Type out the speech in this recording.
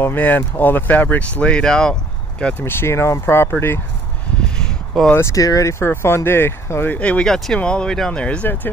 Oh man, all the fabrics laid out. Got the machine on property. Well, let's get ready for a fun day. Oh, hey, we got Tim all the way down there. Is that Tim?